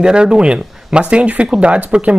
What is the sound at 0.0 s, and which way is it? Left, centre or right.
Speech, centre.